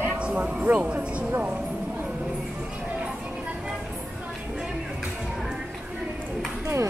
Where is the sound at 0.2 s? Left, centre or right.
Centre.